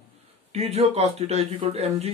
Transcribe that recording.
T0 cos theta is equal to mg.